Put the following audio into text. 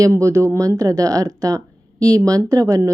ಎಂಬುದು ಮಂತ್ರದ ಅರ್ಥ. ಈ ಮಂತ್ರವನ್ನು.